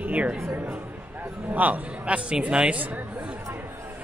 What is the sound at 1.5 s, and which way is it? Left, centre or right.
Speech, right.